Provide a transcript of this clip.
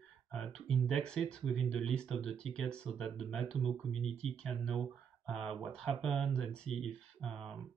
to index it within the list of the tickets so that the Matomo community can know what happened and see if